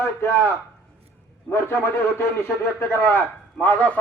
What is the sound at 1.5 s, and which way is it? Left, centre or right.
A man's voice, left.